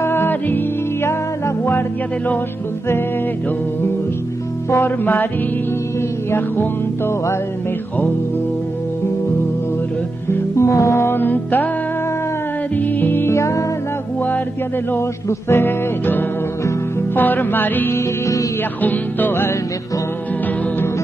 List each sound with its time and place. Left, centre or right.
0.0 s music: left
4.6 s music: left
6.3 s music: left
10.3 s music: left
12.7 s music: left
13.4 s music: left
14.9 s music: left